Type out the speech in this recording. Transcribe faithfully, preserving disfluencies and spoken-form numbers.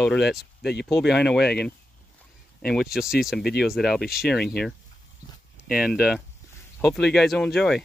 Loader that's that you pull behind a wagon, in which you'll see some videos that I'll be sharing here. And uh, hopefully you guys will enjoy.